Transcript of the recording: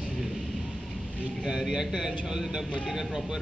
Reactor ensures the material proper.